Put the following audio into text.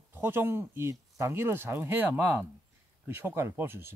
토종 이 당귀를 사용해야만 그 효과를 볼 수 있습니다.